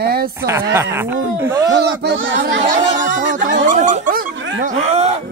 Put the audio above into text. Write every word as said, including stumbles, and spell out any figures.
Eso, eh. Uy. No, no, espérate, abra, abra, abra, todo, todo. No.